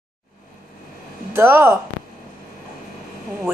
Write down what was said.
The.